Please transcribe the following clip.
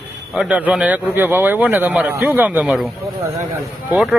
1801 રૂપિયા ભાવ આવ્યો ને તમારે. કયું ગામ તમારું? કોટડા.